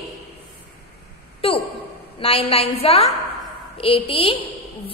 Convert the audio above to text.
2. 9 9s are 81.